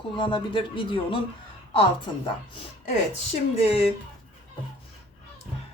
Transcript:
Kullanabilir videonun altında. Evet, şimdi.